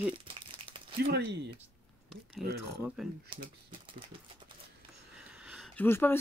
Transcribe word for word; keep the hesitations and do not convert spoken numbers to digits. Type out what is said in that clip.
Givrali. Elle est trop belle. Schnaps, pochette. Je bouge pas parce